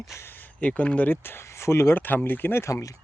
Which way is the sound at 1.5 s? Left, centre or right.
Left.